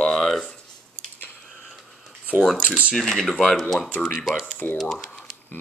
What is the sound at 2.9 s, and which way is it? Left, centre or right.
Speech, centre.